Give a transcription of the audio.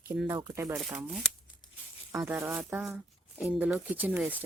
కింద ఒకటే పెడతాము. ఆ తర్వాత ఇందులో కిచెన్ వేస్ట్.